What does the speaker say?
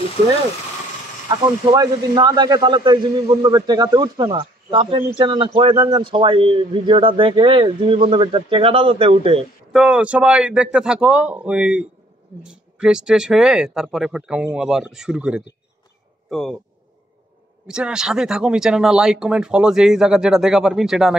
এখন সবাই যদি না দেখে তাহলে তো এই জমি বন্ধবের টাকাতে উঠবে না। তো আপনি মিচে না কয়ে দেন যেন সবাই ভিডিওটা দেখে জমি বন্ধবের টাকাটা যাতে উঠে। তো সবাই দেখতে থাকো, ওই ফ্রেশ ট্রেশ হয়ে তারপরে ফটকামু আবার শুরু করে দিই। তো মিচেনার সাথেই থাকো, মিচেনা like comment follow যেই জায়গা যেটা দেখা পারবেন সেটা।